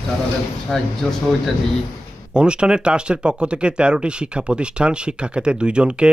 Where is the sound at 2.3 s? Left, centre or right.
Right.